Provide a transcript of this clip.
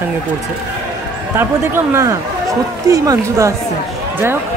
সঙ্গে করছে। তারপর দেখলাম না, সত্যিই মাঞ্জুদা আসছে। যাই হোক।